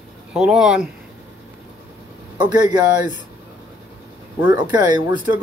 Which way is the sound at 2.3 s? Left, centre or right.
Centre.